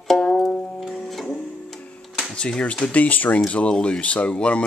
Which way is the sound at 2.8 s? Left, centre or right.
Left.